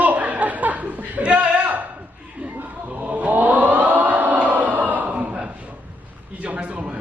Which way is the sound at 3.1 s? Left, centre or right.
Right.